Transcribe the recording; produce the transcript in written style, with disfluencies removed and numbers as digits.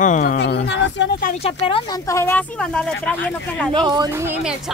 Yo tenía una loción de esta bicha, pero no, entonces ve así, va a andar detrás viendo que es la No, ni me echa.